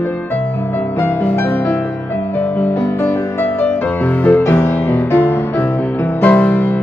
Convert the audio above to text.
(no speech)